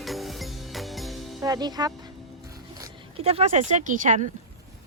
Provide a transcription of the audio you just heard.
สวัสดีครับคริสโตเฟอร์ใส่เสื้อกี่ชั้น?